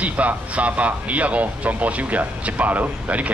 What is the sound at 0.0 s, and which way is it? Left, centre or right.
Speech, right.